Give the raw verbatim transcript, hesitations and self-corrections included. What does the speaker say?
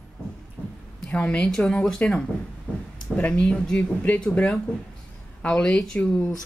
Realmente eu não gostei não. Pra mim, o, de, o preto e o branco, ao leite, o